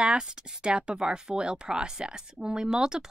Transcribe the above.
Last step of our FOIL process. When we multiply